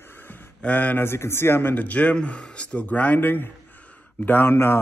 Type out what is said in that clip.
And as you can see, I'm in the gym, still grinding. I'm down.